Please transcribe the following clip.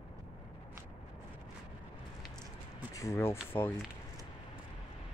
It's real foggy.